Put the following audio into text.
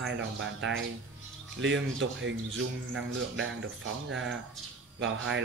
Hai lòng bàn tay, liên tục hình dung năng lượng đang được phóng ra vào hai.